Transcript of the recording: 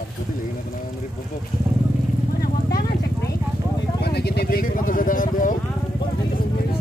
Dili na na rip. Wala kita break. Sa daan.